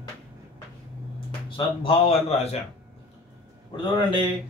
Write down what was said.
సద్భావ్ అని రాశాను. ఇప్పుడు చూడండి,